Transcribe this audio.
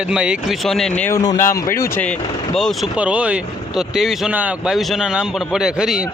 2190નું નામ પડ્યું છે. બહુ સુપર હોય તો 2300ના, 2200ના નામ પણ પડે ખરી.